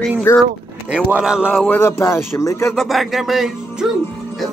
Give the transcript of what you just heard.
Dream girl, and what I love with a passion, because the fact that remains true.